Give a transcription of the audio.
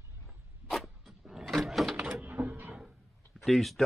These